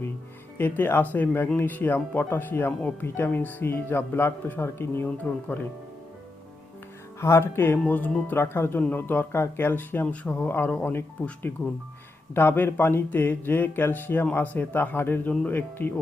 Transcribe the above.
এতে আছে magnesium, potassium ও vitamin C, যা ব্লাড প্রেশারকে নিয়ন্ত্রণ করে। হাড়কে মজবুত রাখার জন্য দরকার ক্যালসিয়াম সহ আরও অনেক পুষ্টিগুণ। ডাবের পানিতে যে ক্যালসিয়াম আছে তা হাড়ের জন্য একটি।